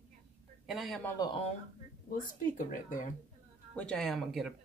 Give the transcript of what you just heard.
And I have my little own little speaker right there, which I am gonna get a